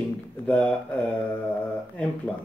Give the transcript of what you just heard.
The implant.